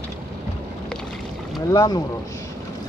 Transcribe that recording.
Μελάνουρος.